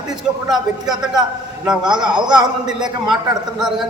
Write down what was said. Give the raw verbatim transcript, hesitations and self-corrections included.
తీసుకోకుండా వ్యక్తిగతంగా నాకు అవగాహన ఉండి లేక మాట్లాడుతున్నారు కానీ.